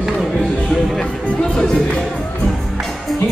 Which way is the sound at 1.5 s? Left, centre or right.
Centre.